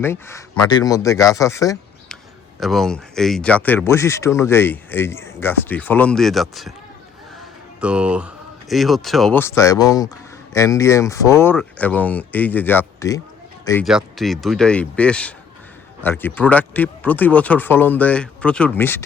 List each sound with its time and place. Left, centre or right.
0.0 s speech: centre
7.3 s a sound: centre
8.7 s speech: centre